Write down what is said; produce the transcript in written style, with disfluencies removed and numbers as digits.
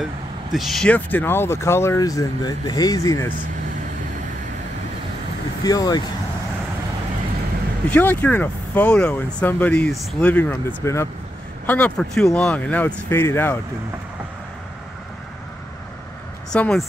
The shift in all the colors and the haziness. You feel like you're in a photo in somebody's living room that's been hung up for too long, and now it's faded out, and someone's